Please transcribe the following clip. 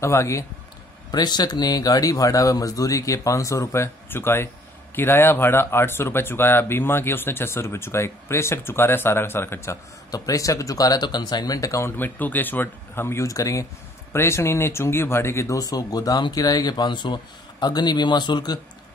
अब आगे, प्रेषक ने गाड़ी भाड़ा व मजदूरी के 500 रुपये चुकाए, किराया भाड़ा 800 रुपये चुकाया, बीमा के उसने 600 रुपये चुकाए। प्रेषक चुका रहा है सारा का सारा खर्चा, तो प्रेषक चुका रहा है तो कंसाइनमेंट अकाउंट में to cash word हम यूज करेंगे। प्रेषणी ने चुंगी भाड़े के 200, गोदाम किराए के 500, अग्नि बीमा शुल्क।